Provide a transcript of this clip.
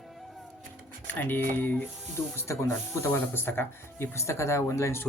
And ಇದು ಪುಸ್ತಕ ಒಂದು ಅದ್ಭುತವಾದ ಪುಸ್ತಕ. ಈ ಪುಸ್ತಕದ ಒಂದು ಲೈನ್.